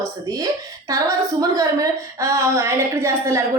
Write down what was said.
వస్తుంది. తర్వాత సుమన్ గారి మీద ఆయన ఎక్కడ చేస్తారు అని.